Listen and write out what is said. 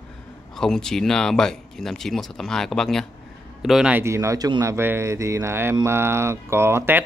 097 989 1682 các bác nhé. Cái đôi này thì nói chung là về thì là em có test.